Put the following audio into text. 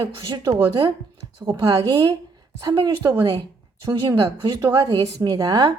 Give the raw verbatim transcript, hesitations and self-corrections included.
구십 도거든. 그래서 곱하기 삼백육십 도분의 중심각 구십 도가 되겠습니다.